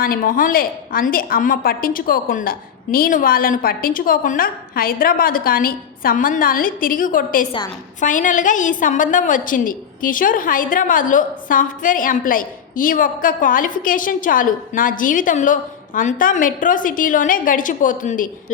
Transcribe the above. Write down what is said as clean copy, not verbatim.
దాని మొహంలే అంది అమ్మ పట్టించుకోకుండా. నేను వాళ్ళను పట్టించుకోకుండా హైదరాబాదు కాని సంబంధాల్ని తిరిగి కొట్టేశాను. ఫైనల్గా ఈ సంబంధం వచ్చింది. కిషోర్ హైదరాబాద్లో సాఫ్ట్వేర్ ఎంప్లాయ్. ఈ ఒక్క క్వాలిఫికేషన్ చాలు నా జీవితంలో అంతా మెట్రో సిటీలోనే గడిచిపోతుంది.